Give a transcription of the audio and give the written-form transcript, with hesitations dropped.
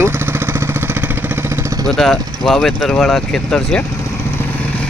બધા વાવેતરવાળા ખેતર છે.